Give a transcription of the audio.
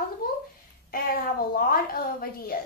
And I have a lot of ideas.